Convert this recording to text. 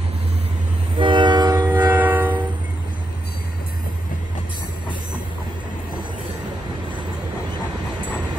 (no speech)